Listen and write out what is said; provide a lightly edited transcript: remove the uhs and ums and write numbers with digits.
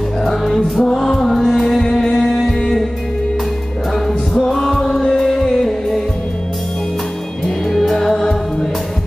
I'm falling, I'm falling in love with.